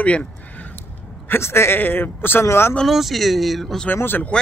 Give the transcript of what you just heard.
Bien. Pues saludándolos y nos vemos el jueves.